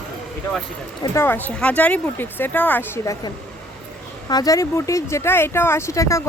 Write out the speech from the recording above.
এটাও 80 টাকা। এটাও 80। হাজারি বুটিক্স, এটাও 80। দেখেন হাজারি বুটিক যেটা, এটাও 80 টাকা।